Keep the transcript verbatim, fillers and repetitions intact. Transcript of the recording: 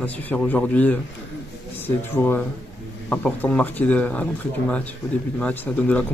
A su faire aujourd'hui. C'est toujours important de marquer à l'entrée du match, au début de match, ça donne de la